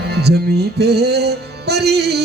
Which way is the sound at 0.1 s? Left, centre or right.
Right.